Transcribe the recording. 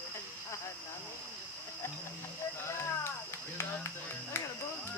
Not me. Get up there. I got a bug.